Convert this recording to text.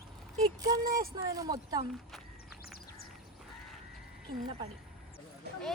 ఇక్కడనే వేసిన నేను మొత్తం కింద పడి.